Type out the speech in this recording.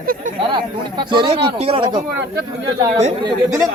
ചെറിയ കുട്ടികളടക്കം. ഇതില്.